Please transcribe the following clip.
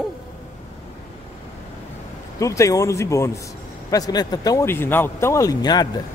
Tudo tem ônus e bônus. Parece que a caminhonete tá tão original, tão alinhada.